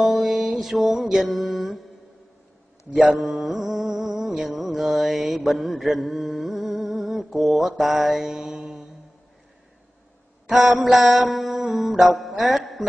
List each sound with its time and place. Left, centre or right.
0.1 s music: centre
2.9 s speech: right
3.2 s mantra: centre
3.5 s a sound: centre
4.5 s mantra: centre
8.5 s mantra: right
10.4 s a sound: centre
10.9 s mantra: centre
11.7 s music: centre
12.5 s a sound: centre